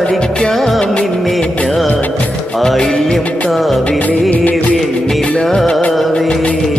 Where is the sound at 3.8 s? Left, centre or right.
Left.